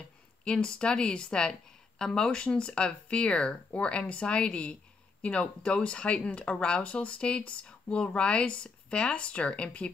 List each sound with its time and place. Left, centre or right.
0.5 s a woman's voice: centre